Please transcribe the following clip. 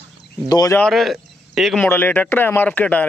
2001 model है tractor, MRF के tyre.